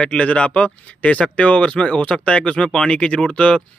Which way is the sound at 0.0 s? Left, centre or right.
Left.